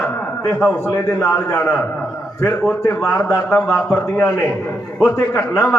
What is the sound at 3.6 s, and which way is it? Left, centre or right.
A man's voice, left.